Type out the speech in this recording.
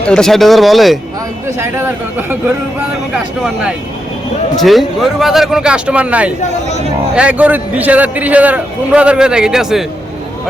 এটা 60,000 বলে। 60,000। গরুর বাজার কোনো কাস্টমার নাই। জি, গরু বাজার কোনো কাস্টমার নাই। এক গরু 20,000, 30,000, 15,000 করে দেখাইতেছে।